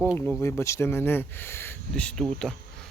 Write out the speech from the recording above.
Ну, вибачте мене, десь тут.